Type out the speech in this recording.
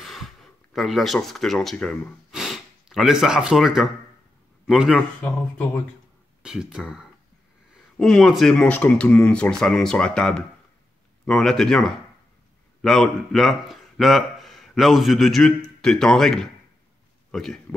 T'as de la chance que t'es gentil quand même. Allez, صحا فطورك, hein. Mange bien. صحا فطورك. Putain. Au moins, tu sais, mange comme tout le monde sur le salon, sur la table. Non, là, t'es bien, là. Là, là, là, là, aux yeux de Dieu, t'es en règle. Ok. Bon.